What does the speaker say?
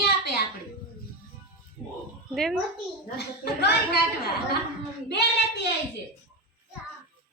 આપે આપણે. દેવી. કઈ કાઢવા બે લેતી આવી છે.